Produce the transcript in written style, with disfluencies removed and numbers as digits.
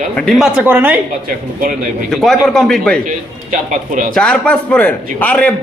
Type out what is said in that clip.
ডিম বাচ্চা করে নাই? বাচ্চা এখন করে নাই ভাই। তো কয় পর complete ভাই? 4-5 পরে আছে। 4-5 পরের। জি ভাই। আরে।